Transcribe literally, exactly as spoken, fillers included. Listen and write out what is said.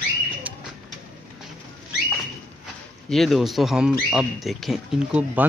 ये दोस्तों हम अब देखें इनको बंद।